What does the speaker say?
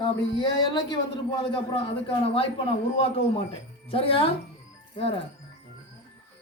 அப்படி என் எல்லைக்கு வந்துட்டு போனதுக்கப்புறம் அதுக்கான வாய்ப்பை நான் உருவாக்கவும் மாட்டேன். சரியா? வேற.